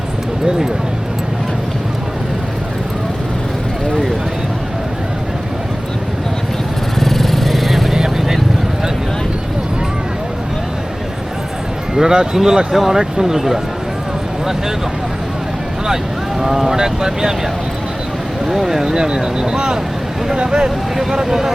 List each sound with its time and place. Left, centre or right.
7.0 s vehicle: centre
7.9 s vehicle: centre
11.9 s speech: right
12.7 s speech: centre
13.0 s speech: centre
16.4 s speech: centre
18.4 s speech: centre
20.7 s vehicle: centre
21.2 s speech: centre